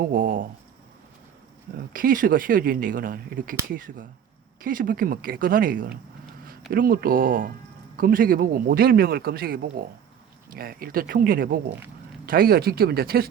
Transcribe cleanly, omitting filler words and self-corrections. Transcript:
보고 케이스가 씌워져 있네. 이거는 이렇게 케이스 벗기면 깨끗하네. 이거는 이런 것도 검색해보고 모델명을 검색해보고, 예, 일단 충전해보고 자기가 직접 이제 테스트.